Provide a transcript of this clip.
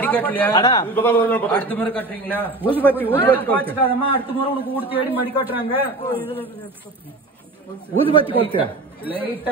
அடுத்த முறை கட்டுறீங்களா? ஊதுபத்தி ஊதுபத்தி கோச்சுக்காதம்மா, அடுத்த முறை உனக்கு ஊர் தேடி மடி காட்டுறாங்க. ஊதுபத்தி கொளுத்து. லைட்டா.